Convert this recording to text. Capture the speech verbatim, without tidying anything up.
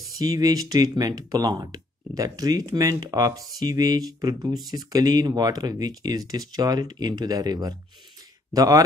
Sewage treatment plant. The treatment of sewage produces clean water which is discharged into the river. The